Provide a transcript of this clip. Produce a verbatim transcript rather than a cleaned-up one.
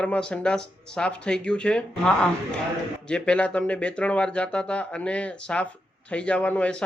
માં સંડાસ સાફ થઈ ગયું છે? હા. જે પહેલા તમને બે ત્રણ વાર જતા હતા અને સાફ થઈ જવાનો અહેસાસ.